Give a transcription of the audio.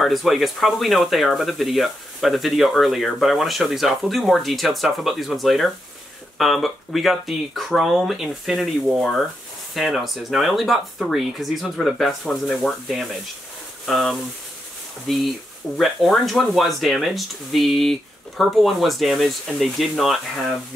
As well. You guys probably know what they are by the video earlier, but I want to show these off. We'll do more detailed stuff about these ones later. But we got the Chrome Infinity War Thanoses. Now I only bought 3 because these ones were the best ones and they weren't damaged. The orange one was damaged, the purple one was damaged, and they did not have